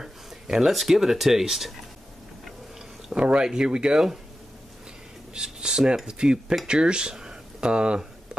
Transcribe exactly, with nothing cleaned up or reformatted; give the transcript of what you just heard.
And let's give it a taste. All right, here we go. Just snap a few pictures. Uh,